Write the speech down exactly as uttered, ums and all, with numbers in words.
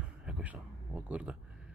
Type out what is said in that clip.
Jakoś to, o kurde.